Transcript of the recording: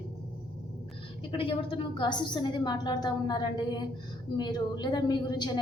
ఇక్కడ ఎవరితోనో గాసిప్స్ అనేది మాట్లాడుతూ ఉన్నారండి మీరు, లేదా మీ గురించి.